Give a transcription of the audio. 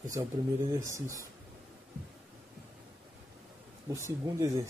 Esse é o primeiro exercício. O segundo exercício.